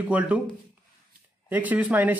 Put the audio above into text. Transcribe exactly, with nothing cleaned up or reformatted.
Equal to एकशे वीस minus.